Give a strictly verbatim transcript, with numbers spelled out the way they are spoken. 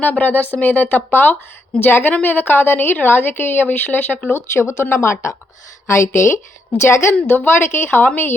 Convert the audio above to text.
Brothers మీద తప్ప జగన్ మీద కాదని రాజకీయ విశ్లేషకులు చెబుతున్నమాట. అయితే జగన్ దువ్వాడకి హామీ.